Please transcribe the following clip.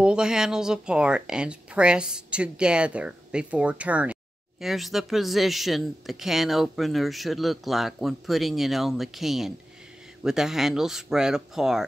Pull the handles apart and press together before turning. Here's the position the can opener should look like when putting it on the can, with the handles spread apart.